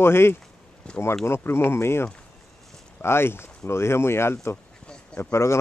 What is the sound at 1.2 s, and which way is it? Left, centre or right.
Speech, left.